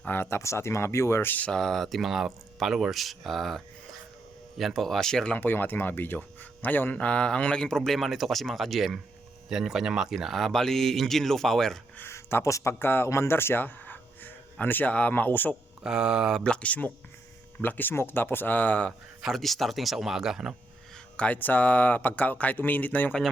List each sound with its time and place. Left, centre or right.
0.0 s speech: left
1.2 s speech: left
1.5 s speech: centre
5.4 s speech: left; by 11.8 s centre
12.1 s speech: left
12.8 s speech: left
15.8 s mantra: centre
16.4 s speech: centre
19.2 s speech: centre
21.2 s speech: left